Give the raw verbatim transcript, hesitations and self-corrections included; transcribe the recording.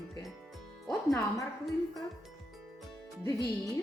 Одна морквинка, дві.